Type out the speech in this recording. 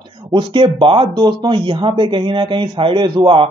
उसके बाद दोस्तों यहाँ पे कहीं ना कहीं साइडवेज हुआ।